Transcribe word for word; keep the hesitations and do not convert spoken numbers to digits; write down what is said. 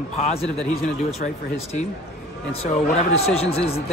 Positive that he's gonna do what's right for his team. And so whatever decisions is that